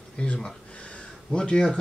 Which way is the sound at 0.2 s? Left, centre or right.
Left.